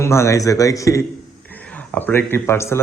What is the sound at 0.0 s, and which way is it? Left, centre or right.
Speech, centre.